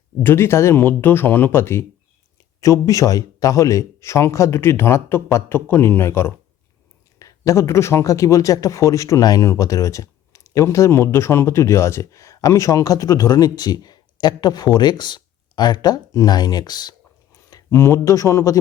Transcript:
যদি তাদের মধ্য সমানুপাতি 24 হয়, তাহলে সংখ্যা দুটির ধনাত্মক পার্থক্য নির্ণয় করো। দেখো, দুটো সংখ্যা কি বলছে, একটা 4:9 অনুপাতে রয়েছে এবং তাদের মধ্য সমানুপাতিও দেওয়া আছে। আমি সংখ্যা দুটো ধরে নিচ্ছি, একটা 4x আর একটা 9x। মধ্য সমানুপাতি।